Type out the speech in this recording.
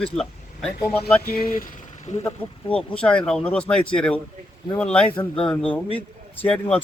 दिसला आणि तो म्हणला की तुम्ही तर खूप खुश आहेत राव, नर्वस नाही चेहऱ्यावर. मी म्हणलं नाही, मी CID.